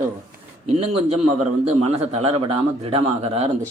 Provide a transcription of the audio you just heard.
இன்னும் கொஞ்சம் அவர் வந்து மனசை தளர விடாமல் திருடமாகிறார் இந்த.